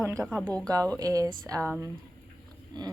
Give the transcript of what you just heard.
Kakabugao is.